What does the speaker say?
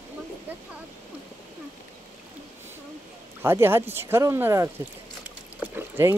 Hadi hadi çıkar onları artık.